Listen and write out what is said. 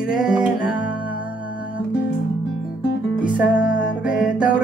Izar.